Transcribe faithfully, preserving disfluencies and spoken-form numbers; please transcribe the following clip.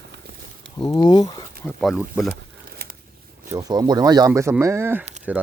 โอ้ยปลาหลุดไปเลย เดี๋ยวสองบ่ได้มายามไปสมัยเสียดาย